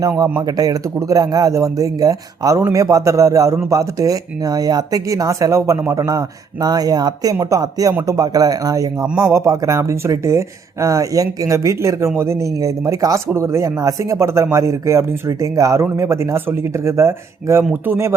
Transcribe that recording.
அவங்க அம்மா கிட்ட எடுத்து கொடுக்குறாங்க. அதை வந்து இங்கே அருணுமே பார்த்துடுறாரு. அருண் பார்த்துட்டு, நான் என் அத்தைக்கு நான் செலவு பண்ண மாட்டேனா, நான் என் அத்தையை மட்டும் அத்தையாக மட்டும் பார்க்கல, நான் எங்கள் அம்மாவாக பார்க்குறேன் அப்படின்னு சொல்லிட்டு, எங்கள் வீட்டில் இருக்கிற போது நீங்கள் இந்த மாதிரி காசு கொடுக்குறது என்னை அசிங்கப்படுத்துகிற மாதிரி இருக்குது அப்படின்னு சொல்லிட்டு இங்கே அருணுமே பார்த்தீங்கன்னா சொல்லிக்கிட்டு இருக்கிறத இங்கே முத்துவுமே.